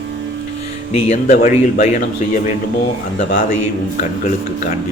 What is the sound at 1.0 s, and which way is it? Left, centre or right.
Speech, left.